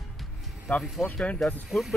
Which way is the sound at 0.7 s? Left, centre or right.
Left.